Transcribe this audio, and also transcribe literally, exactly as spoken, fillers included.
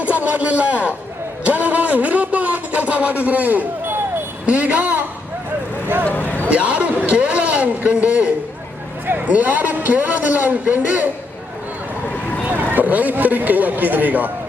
ಕೆಲಸ ಮಾಡಲಿಲ್ಲ, ಜನಗಳ ವಿರುದ್ಧವಾಗಿ ಕೆಲಸ ಮಾಡಿದ್ರಿ. ಈಗ ಯಾರು ಕೇಳಲ್ಲ ಅನ್ಕಂಡು, ಯಾರು ಕೇಳೋದಿಲ್ಲ ಅನ್ಕಂಡು ರೈತರಿಗೆ ಕೈ ಹಾಕಿದ್ರಿ ಈಗ.